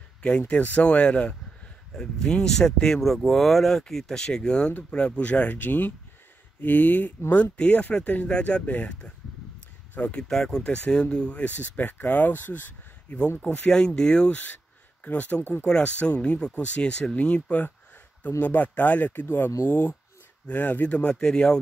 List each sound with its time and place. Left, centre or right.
0.2 s speech: left
2.0 s speech: centre
5.6 s speech: left
10.2 s speech: centre
10.6 s speech: centre
11.4 s speech: left
13.4 s speech: left
13.7 s speech: centre
15.0 s speech: left
19.2 s speech: left
20.8 s speech: left